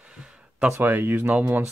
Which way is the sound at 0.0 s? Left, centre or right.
Centre.